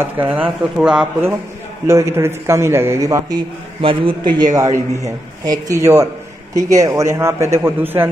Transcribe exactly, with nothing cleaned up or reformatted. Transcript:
बात करें ना तो थोड़ा आपको देखो लोहे की थोड़ी सी कमी लगेगी, बाकी मजबूत तो ये गाड़ी भी है। एक चीज़ और, ठीक है। और यहाँ पे देखो दूसरे।